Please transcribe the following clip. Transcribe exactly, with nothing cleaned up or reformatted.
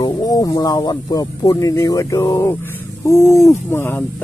Uh, melawan babon ini, waduh. Uh, mantap.